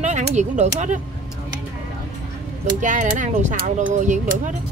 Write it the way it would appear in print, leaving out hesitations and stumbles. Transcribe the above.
Nó ăn gì cũng được hết á. Đồ chay là nó ăn đồ xào, đồ gì cũng được hết á.